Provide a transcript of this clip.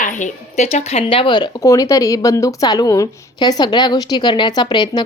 आहे. त्याच्या खांद्यावर कोणीतरी बंदूक चालवून ह्या सगळ्या गोष्टी करण्याचा प्रयत्न.